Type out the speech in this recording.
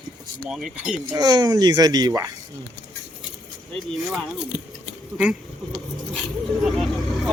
มองไกลๆอย่างเดียว เออมันยิงไซดีว่ะ ได้ดีไม่ว่านะหนุ่ม หึ